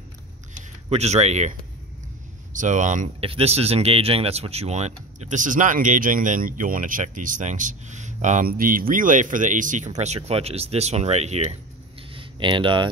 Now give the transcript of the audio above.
which is right here. So if this is engaging, that's what you want. If this is not engaging, then you'll want to check these things. The relay for the AC compressor clutch is this one right here. And